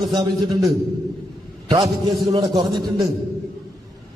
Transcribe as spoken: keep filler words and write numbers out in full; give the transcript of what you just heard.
സ്ഥാപിച്ചിട്ടുണ്ട്. ട്രാഫിക് കേസുകളോടെ കുറഞ്ഞിട്ടുണ്ട്.